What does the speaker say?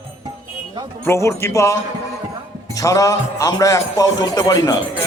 প্রভুর কৃপা ছাড়া আমরা এক পাও চলতে পারি না।